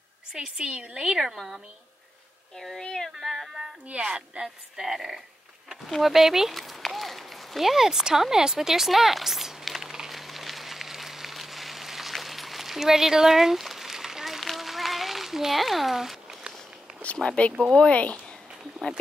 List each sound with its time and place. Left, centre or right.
0.6 s a woman's voice: right
1.0 s speech: centre
2.8 s speech: centre
3.1 s speech: centre
4.0 s speech: centre
6.5 s a sound: centre
17.0 s a sound: left
17.7 s speech: left